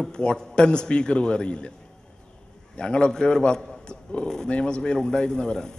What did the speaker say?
പൊട്ടൻ speaker വേറെയില്ല. ഞങ്ങളൊക്കെ ഒരു 10 നിയമസഭയിൽ ഉണ്ടായിരുന്നവരാണ്.